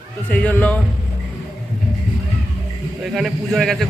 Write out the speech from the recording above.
তো সেই জন্য তো এখানে পুজো হয়ে গেছে।